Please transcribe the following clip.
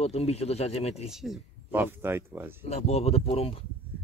Tot un biciu de 6 metri. Ce baftă ai tu azi? La boabă de porumb.